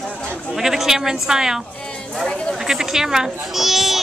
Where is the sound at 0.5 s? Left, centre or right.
Centre.